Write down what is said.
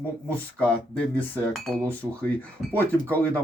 мускат, демісек полусухий. Потім, коли нам